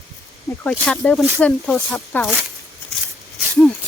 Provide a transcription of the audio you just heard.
ไม่ค่อยชัดเด้อเพื่อนๆโทรศัพท์เก่า